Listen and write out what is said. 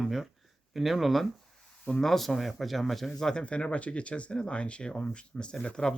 Önemli olan bundan sonra yapacağım maçı. Zaten Fenerbahçe geçen sene de aynı şey olmuştu. Mesela Trabzon.